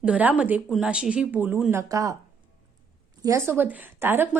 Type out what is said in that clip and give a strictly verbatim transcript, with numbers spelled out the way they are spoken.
घरामध्ये कुणाशीही बोलू नका. यासोबत तारक.